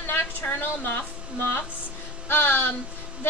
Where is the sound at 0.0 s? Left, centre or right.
Left.